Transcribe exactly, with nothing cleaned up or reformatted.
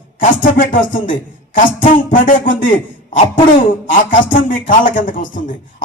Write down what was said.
కష్టపెట్టి వస్తుంది. కష్టం పడే కొంది అప్పుడు ఆ కష్టం మీ కాళ్ళ కిందకు వస్తుంది.